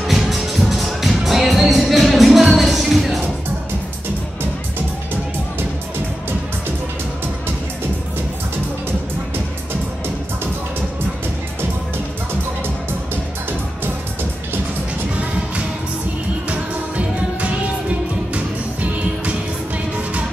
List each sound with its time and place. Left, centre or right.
0.0 s music: centre
16.4 s music: right